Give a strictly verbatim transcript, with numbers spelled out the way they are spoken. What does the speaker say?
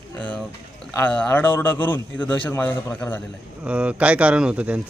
अ, आ- आरडाओरडा करून इथं दहशत माजवण्याचा प्रकार झालेला आहे. अ, काय कारण होतं त्यांचं?